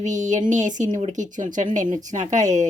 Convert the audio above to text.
ఇవన్నీ వేసి ఇన్ని ఉడికిచ్చి ఉంచండి, నేను వచ్చినాక.